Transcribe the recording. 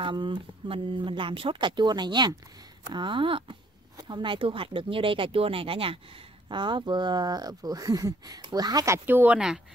Mình làm sốt cà chua này nha. Đó, hôm nay thu hoạch được nhiêu đây cà chua này cả nhà. Đó, vừa hái cà chua nè.